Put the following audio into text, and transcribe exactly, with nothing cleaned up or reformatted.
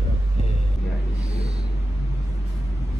Guys.